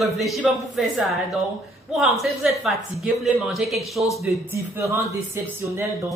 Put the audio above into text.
Réfléchis même pour faire ça, hein. Donc, vous rentrez, vous êtes fatigué, vous voulez manger quelque chose de différent, d'exceptionnel. Donc,